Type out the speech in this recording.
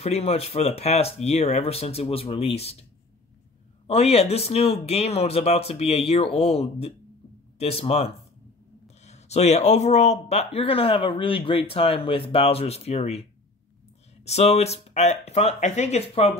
Pretty much for the past year, ever since it was released. Oh yeah, this new game mode is about to be a year old this month. So yeah, overall, you're going to have a really great time with Bowser's Fury. So I think it's probably